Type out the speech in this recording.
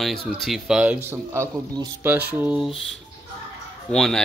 Some T5, some Aquablue specials. One